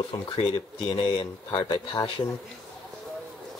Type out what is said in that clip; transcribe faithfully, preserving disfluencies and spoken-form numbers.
From creative D N A and powered by passion.